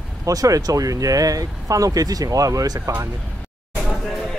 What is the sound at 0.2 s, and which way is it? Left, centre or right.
Speech, right.